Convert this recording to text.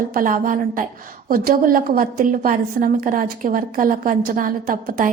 స్వల్ప లాభాలుంటాయి. ఉద్యోగులకు వర్తిల్లు. పారిశ్రామిక రాజకీయ వర్గాలకు అంచనాలు తప్పుతాయి.